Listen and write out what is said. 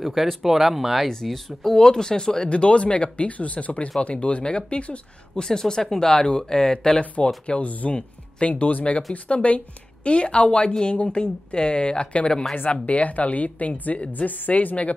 Eu quero explorar mais isso. O outro sensor é de 12 megapixels, o sensor principal tem 12 megapixels, o sensor secundário telefoto, que é o zoom, tem 12 megapixels também. E a wide angle tem a câmera mais aberta ali, tem 16 megapixels.